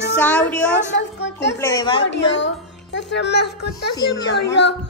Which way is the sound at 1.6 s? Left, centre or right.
Centre.